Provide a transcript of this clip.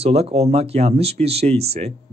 Solak olmak yanlış bir şey ise,